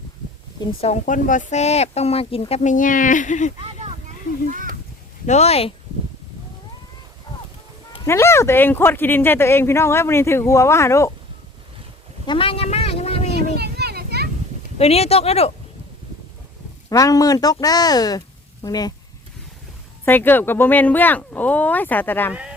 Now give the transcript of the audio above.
กินสองคนบ่แซ่บต้องมากินกับแม่ย่า โดย นั่นแล้วตัวเองโคตรขี้ดินใจตัวเองพี่น้องเอ้ยวันนี้ถือหัวว่าหาลูก อย่ามาอย่ามาอย่ามาแม่แม่ เอ้ยนี่ตกแล้วดุ วางมือตกเด้อมึงเนี่ย ใส่เกิบกับโบเมนเบื้อง โอ้ยสาตะดำ